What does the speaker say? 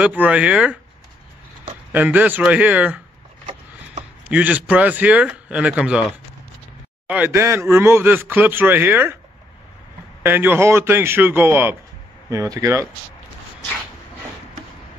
Clip right here, and this right here, you just press here and it comes off. All right, then remove this clips right here, and your whole thing should go up. You want to take it out?